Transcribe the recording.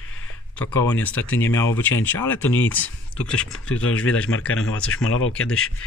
To koło niestety nie miało wycięcia, ale to nic. Tu już widać markerem chyba coś malował kiedyś.